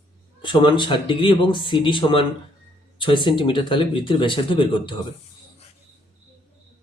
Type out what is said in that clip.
সমান 60 ডিগ্রি এবং সিডি সমান 6 সেন্টিমিটার, তাহলে বৃত্তের ব্যাসার্ধ বের করতে হবে।